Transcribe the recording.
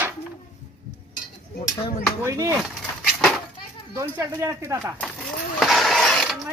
मोठा आहे म्हणजे. वहिनी, दोन शर्ट द्या लागतात आता.